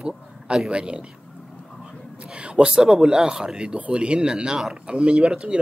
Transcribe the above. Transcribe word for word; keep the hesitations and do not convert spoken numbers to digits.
Ngo abibarinde. Wasababu al-akhar lidukhulihinna an-nar, abamenyi baratubwira.